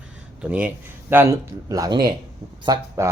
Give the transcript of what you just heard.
ตัวนี้ด้านหลังเนี่ยสัก